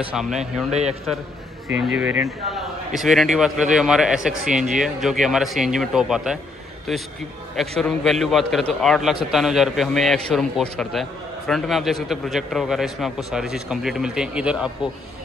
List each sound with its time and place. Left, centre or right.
0.1 s a man's voice: centre
0.7 s a man's voice: right
1.7 s a man's voice: centre